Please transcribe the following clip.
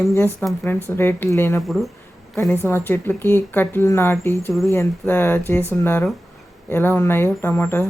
ఏం చేస్తాం ఫ్రెండ్స్, రేట్లు లేనప్పుడు కనీసం ఆ చెట్లకి కట్టెలు నాటి చూడు ఎంత చేసున్నారో, ఎలా ఉన్నాయో టమాటా.